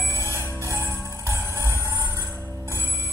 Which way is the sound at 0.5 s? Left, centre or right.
Right.